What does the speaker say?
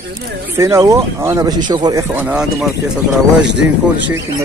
فين هو؟ أنا باش يشوفوا الاخوان، ها أنتم البياسات راه واجدين كلشي كما.